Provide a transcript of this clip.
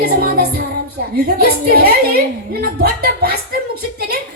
ಸಮಾದ ಸಾರಾಂಶ. ಇಷ್ಟು ಹೇಳಿ ನನ್ನ ದೊಡ್ಡ ಭಾಷಣ ಮುಗಿಸುತ್ತೇನೆ.